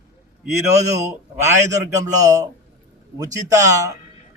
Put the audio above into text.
ఈరోజు రాయదుర్గంలో ఉచిత